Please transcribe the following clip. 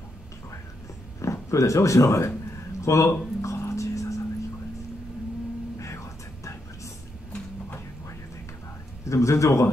聞こえるんです。聞こえたでしょ、後ろまで。この小ささで聞こえるんです。英語は絶対無理っす。What do you think about it? でも全然わかんない。